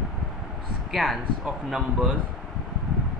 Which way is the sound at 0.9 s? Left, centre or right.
Centre.